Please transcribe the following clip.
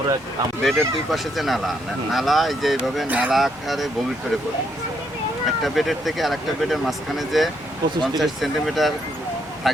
বেডের দুই পাশে যে নালা, নালা এই যে এইভাবে নালা আকারে গভীর করে করে একটা বেডের থেকে আর একটা বেডের মাঝখানে যে 50 সেন্টিমিটার।